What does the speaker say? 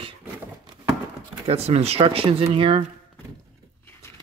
Got some instructions in here.